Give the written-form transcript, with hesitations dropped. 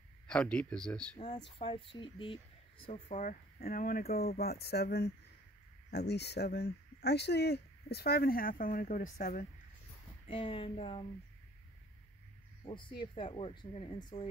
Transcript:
How deep is this? That's 5 feet deep so far, and I want to go about 7, at least 7. Actually, it's 5.5. I want to go to 7, and we'll see if that works. I'm going to insulate.